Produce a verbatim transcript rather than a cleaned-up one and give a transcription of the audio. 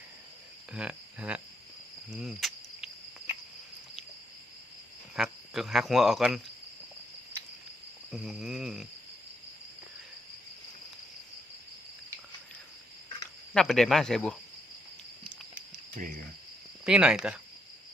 ฮะฮะ อืม หักก็หักหัวออกก่อน อืม น่าไปเด็ดมากเสียบัว พี่หน่อยจ้ะ